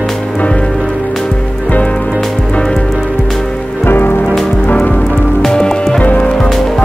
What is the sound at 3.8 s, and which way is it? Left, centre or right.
Rain on surface, left.